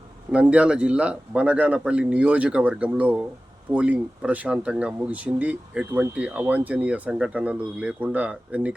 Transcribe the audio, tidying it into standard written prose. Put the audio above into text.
నంద్యాల జిల్లా బనగానపల్లి నియోజకవర్గంలో పోలింగ్ ప్రశాంతంగా ముగిసింది. ఎటువంటి అవాంఛనీయ సంఘటనలు లేకుండా ఎన్నికల.